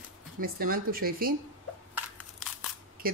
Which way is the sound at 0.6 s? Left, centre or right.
Right.